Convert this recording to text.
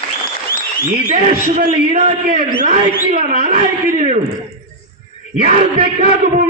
ಈ ದೇಶದಲ್ಲಿ ಇರಾಕೆ ನಾಯಕಿಲ್ಲ, ನಾಲಾಯಕಿದ್ದೀರಿ. ಯಾರು ಬೇಕಾದ ಭೂಮಿ.